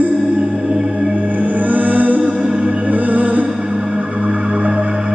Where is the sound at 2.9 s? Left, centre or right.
Right.